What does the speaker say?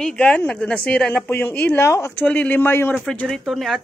Kaibigan, nasira na po yung ilaw. Actually, lima yung refrigerator ni Ate.